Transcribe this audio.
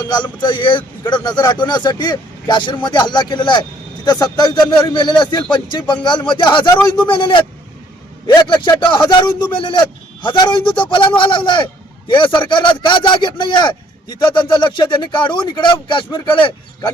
बंगालचं हे इकडे नजर हटवण्यासाठी काश्मीरमध्ये हल्ला केलेला आहे. तिथं 27 जण जरी मेलेले असतील, पश्चिम बंगालमध्ये हजारो हिंदू मेलेले आहेत. एक लक्षात ठेवा, हजारो हिंदू मेलेले आहेत, हजारो हिंदूचं पलायन व्हायला लागलंय. ते सरकारला का जाग येत नाहीये? तिथं त्यांचं लक्ष त्यांनी काढून इकडे काश्मीरकडे. कारण